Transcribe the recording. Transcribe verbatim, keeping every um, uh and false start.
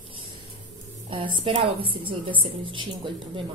Eh, speravo che si risolvesse per il cinque il problema.